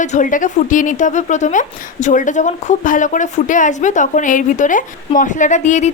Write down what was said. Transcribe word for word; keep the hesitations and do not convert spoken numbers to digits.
ঝোলটাকে ফুটিয়ে নিতে হবে প্রথমে। ঝোলটা যখন খুব ভালো করে ফুটে আসবে তখন এর ভিতরে মশলাটা দিয়ে দিতে।